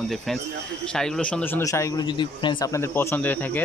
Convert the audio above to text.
মধ্যে ফ্রেন্ডস শাড়িগুলো, সুন্দর সুন্দর শাড়িগুলো যদি ফ্রেন্ডস আপনাদের পছন্দ হয়ে থাকে।